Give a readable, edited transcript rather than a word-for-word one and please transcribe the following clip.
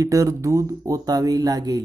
Litre दूध ओतावे लागेल.